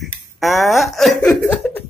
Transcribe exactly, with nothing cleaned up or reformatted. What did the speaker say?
Ah.